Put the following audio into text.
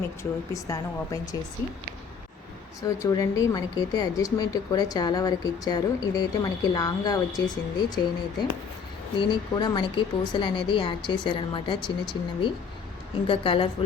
మీకు చూపిస్తాను ఓపెన్ చేసి. సో చూడండి, మనకైతే అడ్జస్ట్మెంట్ కూడా చాలా వరకు ఇచ్చారు. ఇదైతే మనకి లాంగ్గా వచ్చేసింది చైన్ అయితే. దీనికి కూడా మనకి పూసలు అనేది యాడ్ చేశారనమాట, చిన్న చిన్నవి. ఇంకా కలర్ఫుల్.